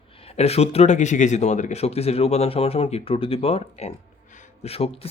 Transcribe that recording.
এটা সূত্রটা কি শিখেছি তোমাদেরকে? শক্তি সেটের উপাদান সমান সমান কি? 2 to the power n। Shakti.